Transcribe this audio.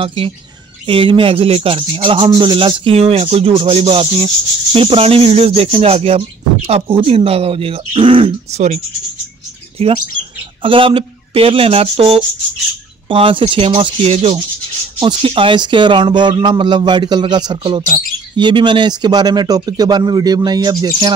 की एज में एग्स ले करती हैं। अल्हम्दुलिल्लाह किए हुए हैं, कोई झूठ वाली बात नहीं है। मेरी पुरानी वीडियोस देखें जाके आप, आपको खुद ही अंदाज़ा हो जाएगा। सॉरी, ठीक है। अगर आपने पेयर लेना तो 5 से 6 माह की एज हो, उसकी आइज़ के राउंड अबाउट ना मतलब वाइट कलर का सर्कल होता है। ये भी मैंने इसके बारे में टॉपिक के बारे में वीडियो बनाई है, आप देखें।